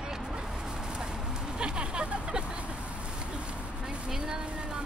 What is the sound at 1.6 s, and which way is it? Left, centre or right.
Vehicle, right.